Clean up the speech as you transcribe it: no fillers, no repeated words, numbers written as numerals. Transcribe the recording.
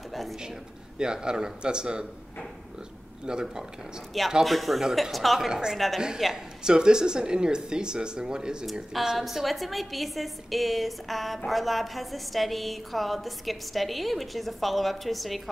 The best name. Homie ship. Yeah, I don't know. That's another podcast. Yeah. Topic for another podcast. Topic for another, yeah. So if this isn't in your thesis, then what is in your thesis? So what's in my thesis is our lab has a study called the SKIP study, which is a follow-up to a study called